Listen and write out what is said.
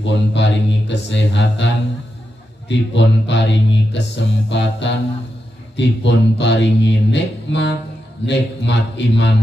Dipun paringi kesehatan, dipun paringi kesempatan, dipun paringi nikmat, nikmat iman.